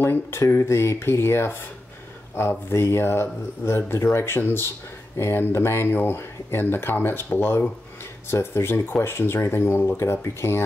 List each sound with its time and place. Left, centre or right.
0.0 s speech: left